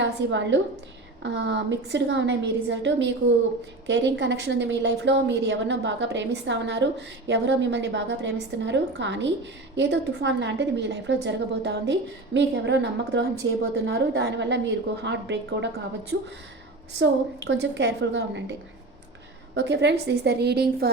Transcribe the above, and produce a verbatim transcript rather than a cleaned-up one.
రాశి వాళ్ళు మిక్స్డ్గా ఉన్నాయి మీ రిజల్ట్. మీకు కేరింగ్ కనెక్షన్ ఉంది మీ లైఫ్లో. మీరు ఎవరినో బాగా ప్రేమిస్తూ ఉన్నారు, ఎవరో మిమ్మల్ని బాగా ప్రేమిస్తున్నారు. కానీ ఏదో తుఫాన్ లాంటిది మీ లైఫ్లో జరగబోతా ఉంది. మీకు ఎవరో నమ్మక ద్రోహం చేయబోతున్నారు. దానివల్ల మీకు హార్ట్ బ్రేక్ కూడా కావచ్చు. సో కొంచెం కేర్ఫుల్గా ఉండండి. Okay friends, this the reading for.